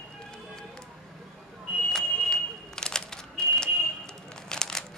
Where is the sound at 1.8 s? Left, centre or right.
Centre.